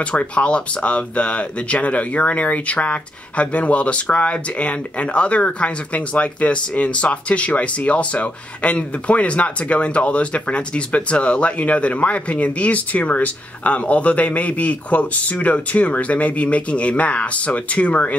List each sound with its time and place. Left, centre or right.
0.0 s speech: left